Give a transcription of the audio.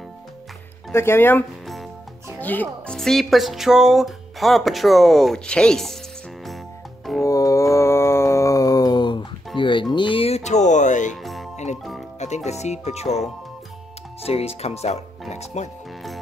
Look, Yum Yum. Sea Patrol, Paw Patrol, Chase. Whoa, you're a new toy. And I think the Sea Patrol series comes out next month.